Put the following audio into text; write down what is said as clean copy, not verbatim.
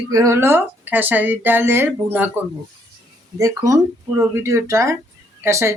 হলো খেসারির ডালের ভুনা করব। দেখুন পুরো ভিডিওটা। খেসারি।